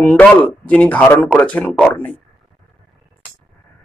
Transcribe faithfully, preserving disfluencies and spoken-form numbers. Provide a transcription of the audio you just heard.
কুণ্ডল যিনি ধারণ করেছেন কর্ণে।